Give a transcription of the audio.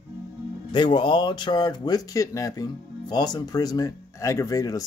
They were all charged with kidnapping, false imprisonment, aggravated